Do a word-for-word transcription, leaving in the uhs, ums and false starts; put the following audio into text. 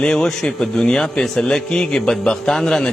وشوې، په دنیا فیصله کیږي، بدبختان رانه.